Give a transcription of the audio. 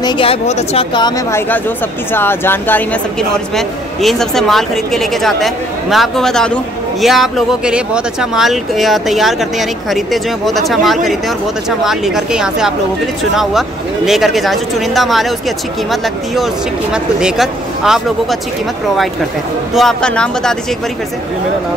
नहीं क्या है, बहुत अच्छा काम है भाई का, जो सबकी जानकारी में, सबकी नॉलेज में ये इन सबसे माल खरीद के लेके जाते हैं। मैं आपको बता दूं, ये आप लोगों के लिए बहुत अच्छा माल तैयार करते हैं, यानी खरीदते जो है बहुत अच्छा माल खरीदते हैं और बहुत अच्छा माल लेकर के यहाँ से आप लोगों के लिए चुना हुआ लेकर के जाए। जो चुनिंदा माल है उसकी अच्छी कीमत लगती है और अच्छी कीमत को देकर आप लोगों को अच्छी कीमत प्रोवाइड करते हैं। तो आपका नाम बता दीजिए एक बार फिर से। जी, मेरा नाम।